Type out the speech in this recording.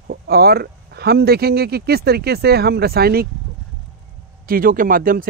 और हम देखेंगे कि किस तरीके से हम रासायनिक चीज़ों के माध्यम से।